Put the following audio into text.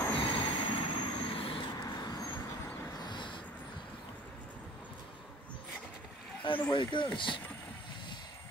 And away it goes.